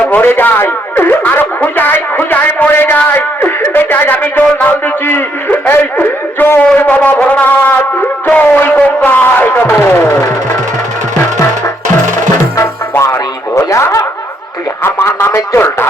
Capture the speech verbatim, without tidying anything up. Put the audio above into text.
ভরে যায় আর খুঁজায় খুঁজায় মরে যায়। এটাই আমি জল ঢাল দিচ্ছি। এই জয় বাবা ভোলানাথ, জয় গঙ্গায় নমো। মারি ভয়া, তুই আমার নামে জল ঢাল।